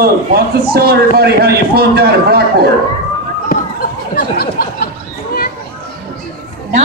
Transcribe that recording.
Well, let's tell everybody how you flunked out of Brockport.